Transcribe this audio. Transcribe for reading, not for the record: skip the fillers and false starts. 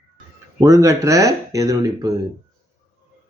ஒழுங்கற்ற எதிரொலிப்பு.